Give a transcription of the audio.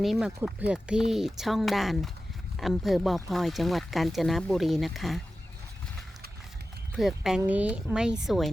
นี้มาขุดเผือกที่ช่องด่าน อำเภอบ่อพลอยจังหวัดกาญจนบุรีนะคะ เผือกแปลงนี้ไม่สวย